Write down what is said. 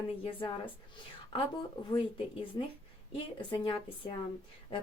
Є зараз, або вийти із них і зайнятися.